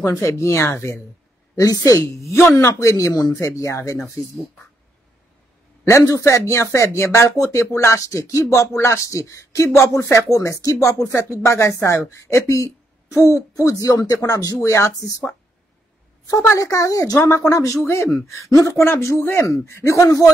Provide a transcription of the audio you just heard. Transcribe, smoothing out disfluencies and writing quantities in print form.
Konn fè byen avè l. Li se yonn nan premye moun m fè byen avè nan Facebook. Lè m di w fè byen, fè byen, ba l kote pou l achte, ki bò pou l achte, ki bò pou l fè komès, ki bò pou l fè tout bagay sa yo. Epi pou di yo m te konn ap joure atis wa. Fò w pale kare, Drama konn ap joure m. Nou tout konn ap joure m. Li konn voye.